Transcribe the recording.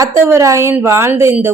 காத்தவராயன் வாழ்ந்த இந்த